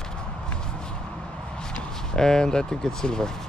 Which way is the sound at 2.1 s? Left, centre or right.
Centre.